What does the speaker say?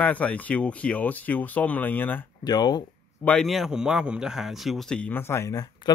น่าใส่ชิวเขียวชิวส้มอะไรเงี้ยนะเดี๋ยวใบเนี้ยผมว่าผมจะหาชิวสีมาใส่นะก็